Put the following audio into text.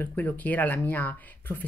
Per quello che era la mia professione.